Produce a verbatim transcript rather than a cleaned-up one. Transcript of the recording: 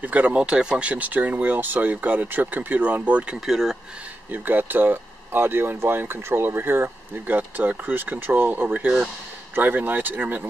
You've got a multi-function steering wheel, so you've got a trip computer, onboard computer, you've got uh, audio and volume control over here, you've got uh, cruise control over here, driving lights, intermittent.